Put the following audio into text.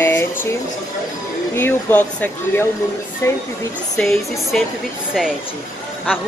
E o box aqui é o número 126 e 127. A